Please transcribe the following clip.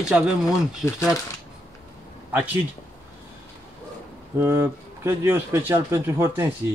Aici avem un substrat acid, cred eu special pentru hortensii.